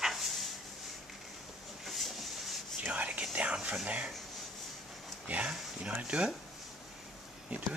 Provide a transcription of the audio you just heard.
Do you know how to get down from there? Yeah? You know how to do it? You do